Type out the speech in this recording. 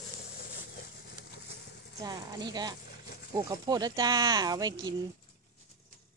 จ้า อันนี้ก็ปลูกข้าวโพดแล้วจ้า เอาไว้กิน